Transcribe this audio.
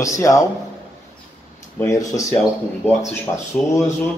Social, banheiro social com um box espaçoso.